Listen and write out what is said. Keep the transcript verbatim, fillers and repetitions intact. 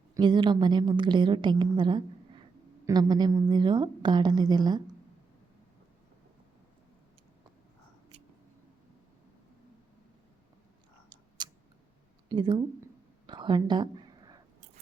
ಇದು ನಮ್ಮ ಮನೆ ಮುಂದ್ಗಡೆ ಇರೋ ತೆಂಗಿನ ಮರ. ನಮ್ಮ ಮನೆ ಮುಂದಿರೋ ಗಾರ್ಡನ್ ಇದೆಲ್ಲ. ಇದು ಹೊಂಡ.